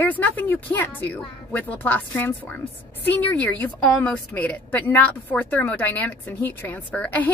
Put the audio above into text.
There's nothing you can't do with Laplace transforms. Senior year, you've almost made it, but not before thermodynamics and heat transfer, a